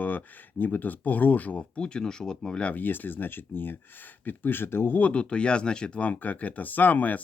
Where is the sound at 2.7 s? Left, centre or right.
Left.